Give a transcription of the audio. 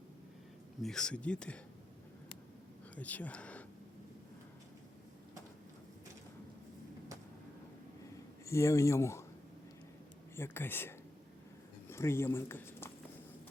Міг сидіти, хоча є в ньому якась приєминка.